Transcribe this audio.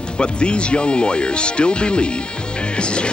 But these young lawyers still believe.